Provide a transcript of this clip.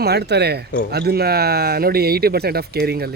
ಮಾಡ್ತಾರೆ. ಅದನ್ನ ನೋಡಿ, 80% ಆಫ್ ಕೇರಿಂಗ್ ಅಲ್ಲಿ.